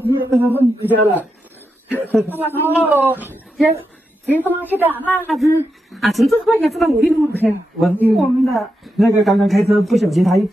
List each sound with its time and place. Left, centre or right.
0.0 s a sound: centre
0.3 s a man's voice: centre
5.0 s a woman's voice: centre